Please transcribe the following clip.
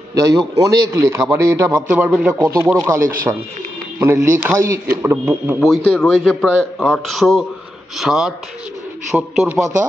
যাই হোক, অনেক লেখা, মানে এটা ভাবতে পারবেন এটা কত বড় কালেকশান, মানে লেখাই মানে বইতে রয়েছে প্রায় 860-70 পাতা।